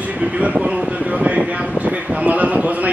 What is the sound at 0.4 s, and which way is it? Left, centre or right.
Speech, right.